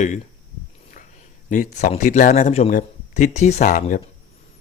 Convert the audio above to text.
นี่สองทิศแล้วนะท่านผู้ชมครับ ทิศที่3ครับ